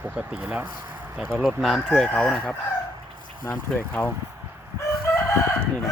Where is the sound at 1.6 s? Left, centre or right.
Centre.